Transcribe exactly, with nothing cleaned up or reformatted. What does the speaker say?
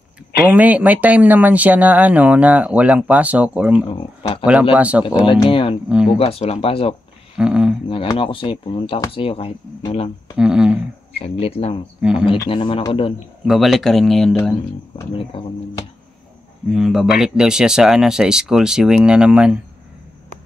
Kung may may time naman siya na ano na walang pasok or Oo, pa, katulad, walang pasok, um, katulad ngayon, mm. bukas walang pasok. Mm. Nag-ano ako sa'yo, pumunta ako sa'yo kahit ano lang. Mm. Saglit lang. Mm-mm. Babalik na naman ako doon. Babalik ka rin ngayon doon. Mm, babalik ako doon. Mm, babalik daw siya sa ano sa school si Wing na naman.